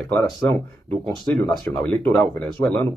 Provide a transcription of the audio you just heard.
Declaração do Conselho Nacional Eleitoral venezuelano.